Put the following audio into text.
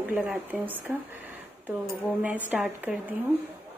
लगाते हैं उसका, तो वो मैं स्टार्ट कर दी हूँ।